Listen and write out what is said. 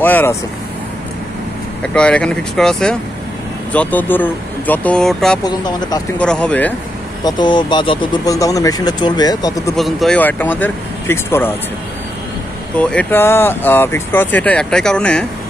Wire আছে, একটা wire এখানে ফিক্স করা আছে। যতটা পর্যন্ত আমাদের কাস্টিং করা হবে তত বা যত দূর পর্যন্ত আমাদের মেশিনটা চলবে তত দূর পর্যন্ত এই ওয়্যারটা আমাদের ফিক্সড করা আছে। তো এটা ফিক্সড করা আছে এটা একটাই কারণে।